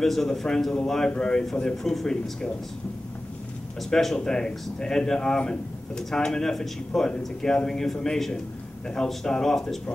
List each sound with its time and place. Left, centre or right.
0.0 s speech: centre
3.9 s speech: centre